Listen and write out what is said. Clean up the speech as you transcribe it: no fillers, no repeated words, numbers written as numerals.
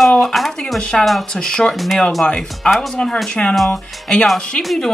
So I have to give a shout out to Short Nail Life. I was on her channel and y'all, she be doing